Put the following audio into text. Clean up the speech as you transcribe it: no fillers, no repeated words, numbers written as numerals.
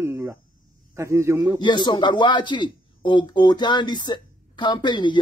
Kati nze Yensonga lwaki otandise campaign.